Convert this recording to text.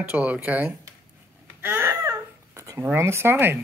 Okay? Come around the side.